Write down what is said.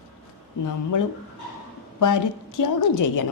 നമ്മൾ പരിത്യാഗം ചെയ്യണം.